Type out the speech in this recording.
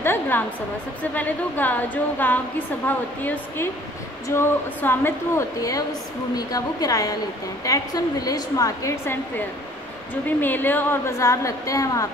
The Gram Sabha. सबसे पहले तो जो गांव की सभा होती है उसकी जो स्वामित्व होती है उस भूमि का वो किराया लेते हैं। Tax on village markets and fair, जो भी मेले और बाज़ार लगते हैं वहाँ।